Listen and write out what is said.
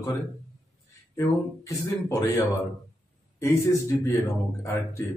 করে এবং কিছুদিন পরেই আবার HSDPA নামক আরেকটি